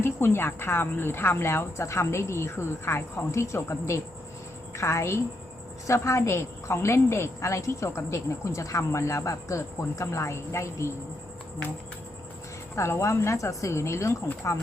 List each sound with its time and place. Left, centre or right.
0.0 s a woman's voice: left
12.7 s a woman's voice: left